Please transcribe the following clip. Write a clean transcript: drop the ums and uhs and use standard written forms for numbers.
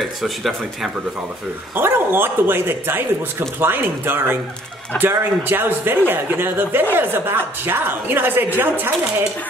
So she definitely tampered with all the food. I don't like the way that David was complaining during Joe's video. You know, the video's about Joe. You know, I said, Joe Taterhead.